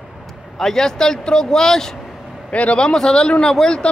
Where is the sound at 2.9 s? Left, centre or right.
Centre.